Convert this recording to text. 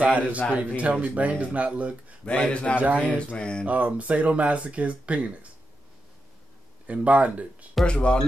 Side of the screen and tell me Bane does not look like a giant, penis, man. Sadomasochist penis in bondage. First of all,